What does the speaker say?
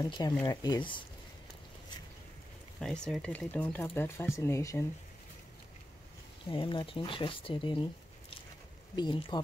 On camera is. I certainly don't have that fascination. I am not interested in being popular.